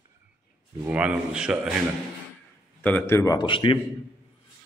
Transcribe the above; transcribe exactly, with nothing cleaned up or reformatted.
يبقوا معانا الشقة هنا تلات أرباع تشطيب.